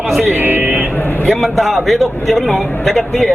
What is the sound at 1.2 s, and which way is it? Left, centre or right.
A man's voice, centre.